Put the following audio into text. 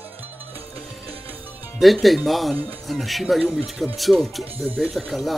בתימן הנשים היו מתקבצות בבית הכלה.